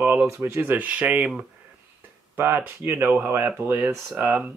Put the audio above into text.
Models, which is a shame, but you know how Apple is.